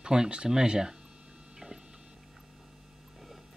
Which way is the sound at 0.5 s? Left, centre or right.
Right.